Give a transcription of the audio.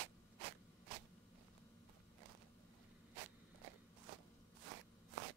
(no speech)